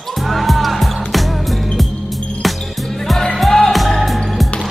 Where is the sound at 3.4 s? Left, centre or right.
Centre.